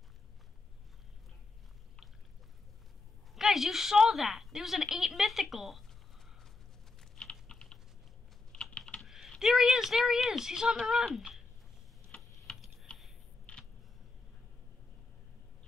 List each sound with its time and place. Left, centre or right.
3.3 s a woman's voice: centre
7.2 s typing: centre
9.0 s typing: centre
9.4 s a woman's voice: centre
13.5 s a sound: left